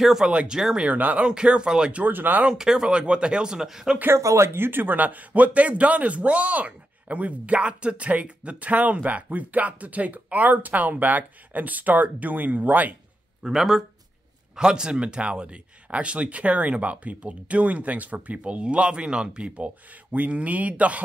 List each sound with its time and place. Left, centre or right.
0.0 s speech: centre
0.3 s speech: right
0.9 s a man's voice: right
1.2 s speech: centre
2.0 s a man's voice: right
2.5 s speech: centre
4.1 s speech: right
4.6 s a man's voice: right
13.4 s speech: centre; by 21.0 s right